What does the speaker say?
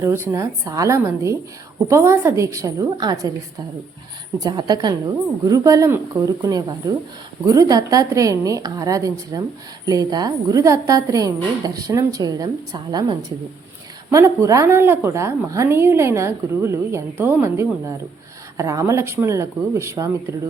రోజున చాలామంది ఉపవాస దీక్షలు ఆచరిస్తారు. జాతకంలో గురుబలం కోరుకునేవారు గురు దత్తాత్రేయుణ్ణి ఆరాధించడం లేదా గురు దత్తాత్రేయుణ్ణి దర్శనం చేయడం చాలా మంచిది. మన పురాణాల్లో కూడా మహనీయులైన గురువులు ఎంతోమంది ఉన్నారు. రామలక్ష్మణులకు విశ్వామిత్రుడు.